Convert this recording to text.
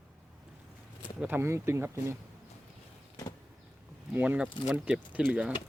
ก็ทำให้มันตึงครับทีนี้ ม้วนครับม้วนเก็บที่เหลือ